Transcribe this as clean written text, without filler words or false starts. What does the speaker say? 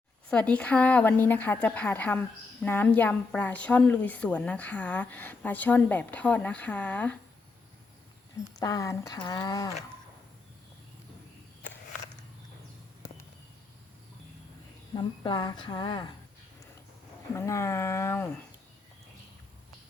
สวัสดีค่ะ วันนี้นะคะจะพาทำน้ำยำปลาช่อนลุยสวนนะคะ ปลาช่อนแบบทอดนะคะ น้ำตาลค่ะ น้ำปลาค่ะ มะนาว